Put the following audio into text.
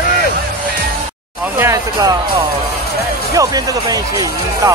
好，现在这个右边这个分析区已经到。